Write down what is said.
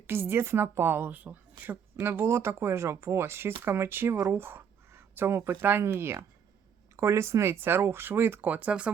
Піздець на паузу. Щоб не було такої жопи. Ось, шістка мечів, рух в цьому питанні є. Колісниця, рух, швидко. Це все.